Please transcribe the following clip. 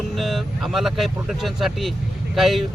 आम्हाला काही प्रोटेक्शनसाठी काही.